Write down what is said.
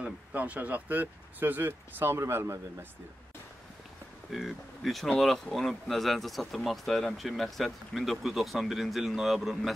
Danışacaqdır. Sözü Samir müəllimə vermək istəyirəm. İlkin olaraq onu nəzərinizə çatdırmaq istəyirəm ki, məqsəd 1991-ci ilin noyabrın.